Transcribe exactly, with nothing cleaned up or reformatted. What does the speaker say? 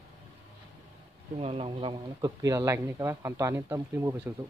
Chung là lòng dòng này nó cực kỳ là lành nên các bác hoàn toàn yên tâm khi mua về sử dụng.